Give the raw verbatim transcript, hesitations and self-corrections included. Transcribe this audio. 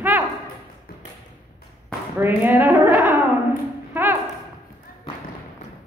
Hop. Bring it around. Hop.